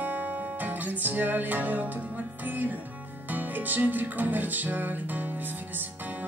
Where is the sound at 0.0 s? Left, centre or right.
Right.